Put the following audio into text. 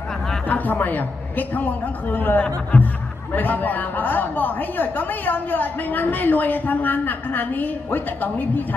อ้าวทำไมอ่ะ เก๊กทั้งวันทั้งคืนเลย ไม่มีเวลาพักผ่อน บอกให้หยุดก็ไม่ยอมหยุด ไม่งั้นไม่รวยจะทำงานหนักขนาดนี้ โอ้ยแต่ตอนนี้พี่ชาย